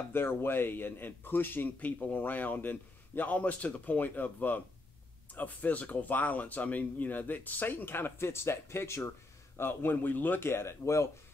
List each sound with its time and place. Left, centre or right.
0.1 s speech: left
9.6 s speech: left